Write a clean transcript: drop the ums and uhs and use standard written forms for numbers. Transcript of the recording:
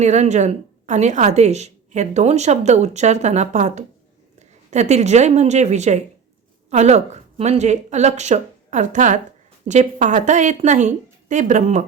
निरंजन आणि आदेश हे दोन शब्द उच्चारताना पाहतो. त्यातील जय म्हणजे विजय, अलख म्हणजे अलक्ष, अर्थात जे पाहता येत नाही ते ब्रह्म.